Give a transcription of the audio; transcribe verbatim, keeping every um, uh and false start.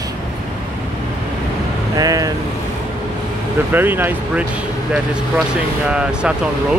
And the very nice bridge that is crossing uh, Sathorn Road.